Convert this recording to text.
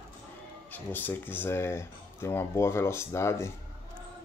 Se você quiser ter uma boa velocidade.